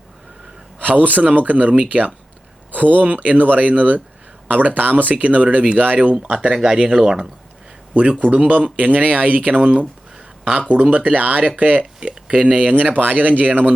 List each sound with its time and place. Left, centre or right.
0.8 s a man's voice: right
6.1 s speech: right
8.3 s speech: right